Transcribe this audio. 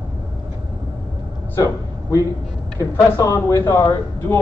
So we can press on with our dual